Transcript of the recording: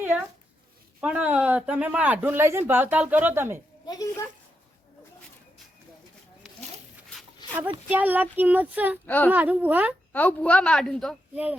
પણ તમે મારા આઢુન લઈ જઈને ભાવતાલ કરો તમે. લેજે મુકા. આપણે 4 લાખ કિંમત છે. હા. મારું બુહા. હવે ભુવા માઢું તો. લે લે.